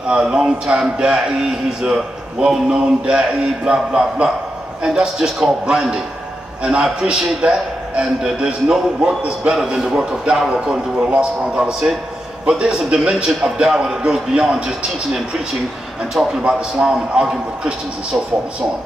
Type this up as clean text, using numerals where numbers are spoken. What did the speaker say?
A long-time da'i, he's a well-known da'i, blah, blah, blah. And that's just called branding. And I appreciate that. And there's no work that's better than the work of da'wah, according to what Allah subhanahu wa ta'ala said. But there's a dimension of da'wah that goes beyond just teaching and preaching and talking about Islam and arguing with Christians and so forth and so on.